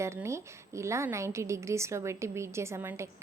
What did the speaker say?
ఇలా 90 డిగ్రీస్లో పెట్టి బీట్ చేసామంటే.